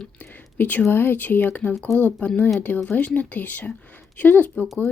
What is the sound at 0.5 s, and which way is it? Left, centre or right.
Speech, left.